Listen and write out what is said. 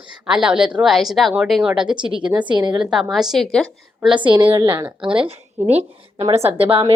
ആ love letter വായിച്ചിട്ട് അങ്ങോട്ടും ഇങ്ങോട്ടൊക്കെ ചിരിക്കുന്ന സീനുകളും തമാശയൊക്കെ ഉള്ള സീനുകളിലാണ്. അങ്ങനെ ഇനി നമ്മുടെ സത്യഭാമ.